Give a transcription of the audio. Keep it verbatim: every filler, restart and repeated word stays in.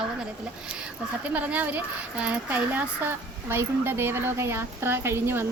അറിയത്തില്ല. സത്യം പറഞ്ഞാൽ അവർ കൈലാസ വൈകുണ്ഠ ദേവലോക യാത്ര കഴിഞ്ഞ് വന്ന.